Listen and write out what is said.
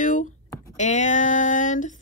2, and